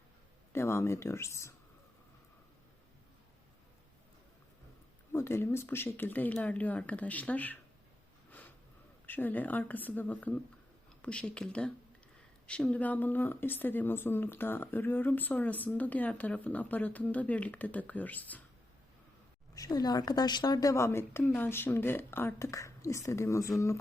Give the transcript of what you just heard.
Devam ediyoruz. Modelimiz bu şekilde ilerliyor arkadaşlar. Şöyle arkası da bakın bu şekilde. Şimdi ben bunu istediğim uzunlukta örüyorum. Sonrasında diğer tarafın aparatını da birlikte takıyoruz. Şöyle arkadaşlar devam ettim. Ben şimdi artık istediğim uzunlukta.